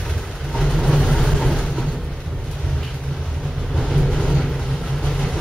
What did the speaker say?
(no speech)